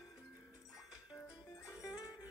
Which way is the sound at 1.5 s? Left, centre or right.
Left.